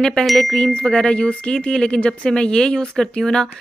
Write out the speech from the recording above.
मैंने पहले क्रीम्स वगैरह यूज़ की थी, लेकिन जब से मैं ये यूज़ करती हूँ ना,